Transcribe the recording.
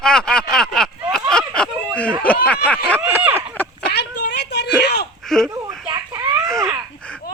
สามตัวได้ตัวเดียว ดูจักค่ะ